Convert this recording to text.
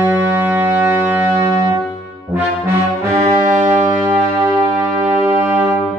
(no speech)